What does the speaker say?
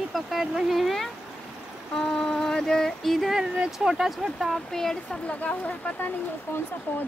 पकड़ रहे हैं। और इधर छोटा छोटा पेड़ सब लगा हुआ है, पता नहीं है कौन सा पौधा।